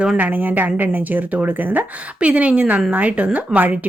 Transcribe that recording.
അതുകൊണ്ടാണ് ഞാൻ രണ്ടെണ്ണം ചേർത്ത് കൊടുക്കുന്നത്. അപ്പോൾ ഇതിനെ ഇനി നന്നായിട്ടൊന്ന് വഴറ്റി.